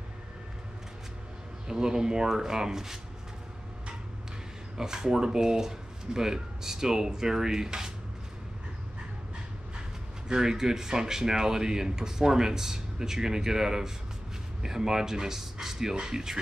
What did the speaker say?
A little more affordable, but still very, very good functionality and performance that you're going to get out of a homogeneous steel heat treat.